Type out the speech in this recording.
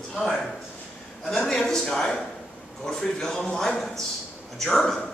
Time. And then we have this guy, Gottfried Wilhelm Leibniz, a German.